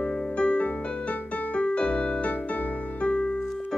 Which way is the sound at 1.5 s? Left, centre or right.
Left.